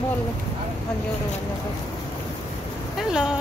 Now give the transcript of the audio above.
Mall. Hello.